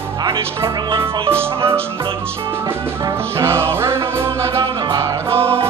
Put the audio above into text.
And his courting one fine summer's night. Shower the moonlight down the Marigot.